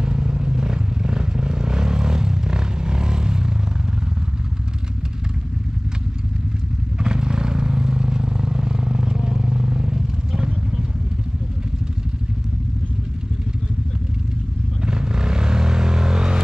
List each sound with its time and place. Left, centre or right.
0.0 s vehicle: centre
7.0 s vehicle: centre
14.8 s vehicle: centre